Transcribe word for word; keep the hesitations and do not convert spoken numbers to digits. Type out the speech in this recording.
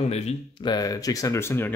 Mon avis, la Jake Sanderson, il a